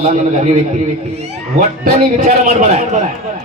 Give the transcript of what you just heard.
ನನಗೆ ಅರಿವೈತಿ. ಒಟ್ಟ ನೀ ವಿಚಾರ ಮಾಡಬೇಡ.